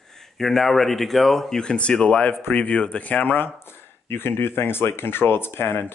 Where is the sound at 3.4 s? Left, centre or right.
Left.